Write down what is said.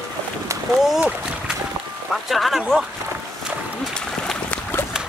អូបានច្រើនហើយមក។